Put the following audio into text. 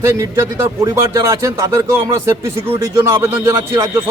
নির্যাতিতার পরিবার যারা আছেন তাদেরকেও আমরা সেফটি সিকিউরিটির জন্য আবেদন জানাচ্ছি রাজ্য।